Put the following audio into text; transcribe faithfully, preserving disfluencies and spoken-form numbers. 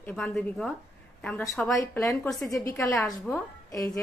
এই বান্ধবীগণ। আমরা সবাই প্ল্যান করছি যে বিকালে আসবো। এই যে।